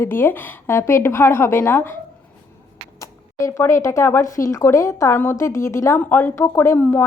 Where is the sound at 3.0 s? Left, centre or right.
Left.